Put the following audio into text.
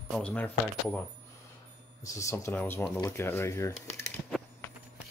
Oh, as a matter of fact, hold on. This is something I was wanting to look at right here.